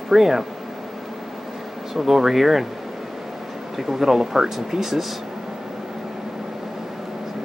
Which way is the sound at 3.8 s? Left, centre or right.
Centre.